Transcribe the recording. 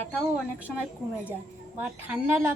ব্যথাও অনেক সময় কমে যায় বা ঠান্ডা।